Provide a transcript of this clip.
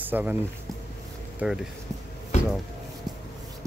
7:30. So.